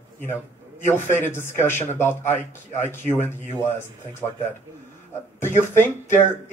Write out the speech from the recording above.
You know, ill-fated discussion about IQ in the U.S. and things like that. Do you think there